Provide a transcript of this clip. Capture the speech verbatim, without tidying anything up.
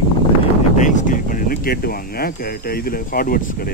Tiles clean பண்ணி கேட்டு வாங்க. இதில் ஹார்ட்வேர்ட்ஸ் கிடையாது.